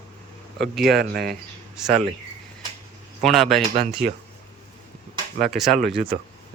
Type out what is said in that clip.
11:40, 1:45 બંધ થયો, બાકી ચાલુ જ હતો.